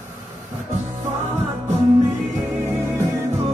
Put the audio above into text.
Fala comigo.